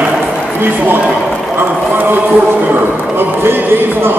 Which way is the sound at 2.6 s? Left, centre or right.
Right.